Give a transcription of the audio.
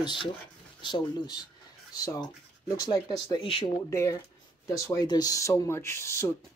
So loose. So looks like that's the issue there. That's why there's so much soot.